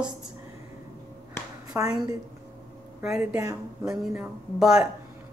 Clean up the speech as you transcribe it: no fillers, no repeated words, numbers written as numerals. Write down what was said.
Find it, write it down, let me know. But